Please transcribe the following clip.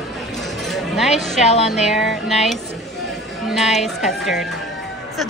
Nice shell on there. Nice, nice custard. So